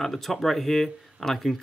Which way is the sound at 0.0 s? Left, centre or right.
Centre.